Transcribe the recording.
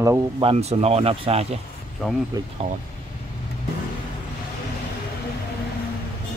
ឡូវបានសំណនៅផ្សារចេះខ្ញុំភ្លេចថត។